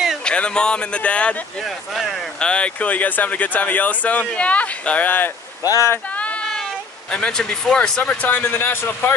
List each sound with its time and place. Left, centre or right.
0.2 s speech: centre
1.6 s speech: centre
2.4 s speech: centre
5.6 s speech: left
6.1 s sheep: centre
6.6 s speech: centre